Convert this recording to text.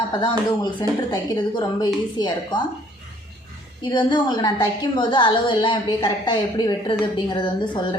அப்போ தான் வந்து உங்களுக்கு சென்டர் தைக்கிறதுக்கு ரொம்ப ஈஸியாக இருக்கும். இது வந்து உங்களுக்கு நான் தைக்கும்போது அளவு எல்லாம் எப்படி கரெக்டாக எப்படி வெட்டுறது அப்படிங்கிறத வந்து சொல்கிறேன்.